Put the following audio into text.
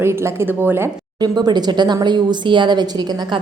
വീട്ടിലൊക്കെ ഇതുപോലെ തുരുമ്പ് പിടിച്ചിട്ട് നമ്മൾ യൂസ് ചെയ്യാതെ വെച്ചിരിക്കുന്ന.